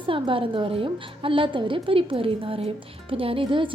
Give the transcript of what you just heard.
സാമ്പാറെന്ന് പറയും, അല്ലാത്തവർ പരിപ്പ് കറി എന്ന് പറയും. അപ്പോൾ ഞാനിത്.